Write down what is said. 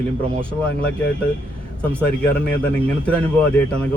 Film promotion ഭാഗങ്ങളൊക്കെ ആയിട്ട് സംസാരിക്കാറുണ്ടെങ്കിൽ തന്നെ ഇങ്ങനത്തെ ഒരു അനുഭവം ആദ്യമായിട്ടാന്നൊക്കെ.